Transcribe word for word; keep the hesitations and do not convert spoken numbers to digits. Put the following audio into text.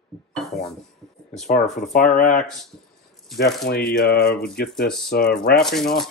form. As far as for the fire axe, definitely uh, would get this uh, wrapping off.